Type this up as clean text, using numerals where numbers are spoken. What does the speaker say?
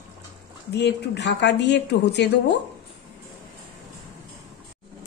দিয়ে একটু ঢাকা দিয়ে একটু হতে দেবো।